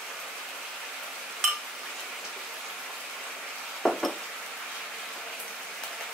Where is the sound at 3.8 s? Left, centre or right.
Centre.